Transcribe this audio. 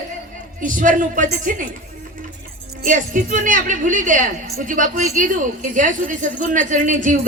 ઈશ્વરનું પદ છે ને, એ અસ્તિત્વને આપણે ભૂલી ગયા. પૂજ્ય બાપુએ કીધું કે જ્યાં સુધી સદગુરુના ચરણે જીવ